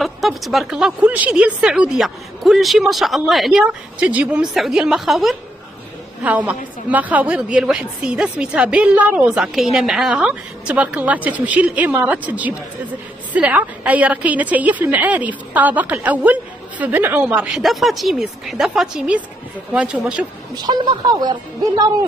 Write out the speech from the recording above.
رطب تبارك الله، كلشي ديال السعودية، كلشي ما شاء الله عليها. تجيبوا من السعودية المخاور، ها هما المخاوير ديال واحد السيدة سميتها بيلا روزا، كاينه معاها تبارك الله، تتمشي للإمارات تجيب السلعة. هي راه كاينه حتى هي في المعارف، الطابق الأول في بن عمر، حدا فاتيميسك، حدا فاتيميسك. وأنتم شوف بشحال المخاوير بيلا روزا.